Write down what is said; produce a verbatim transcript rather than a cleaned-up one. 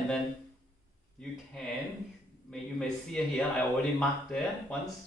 And then you can, may you may see here, I already marked there once.